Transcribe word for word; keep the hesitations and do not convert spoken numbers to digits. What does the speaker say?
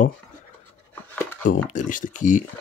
Eu vou meter isto aqui.